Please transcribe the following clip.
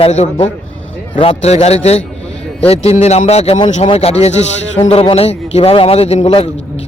গাড়িতে উঠবো, রাত্রের গাড়িতে। এই 3 দিন আমরা কেমন সময় কাটিয়েছি সুন্দরবনে, কিভাবে আমাদের দিনগুলো।